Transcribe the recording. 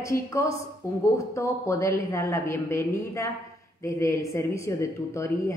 Chicos, un gusto poderles dar la bienvenida desde el servicio de tutoría.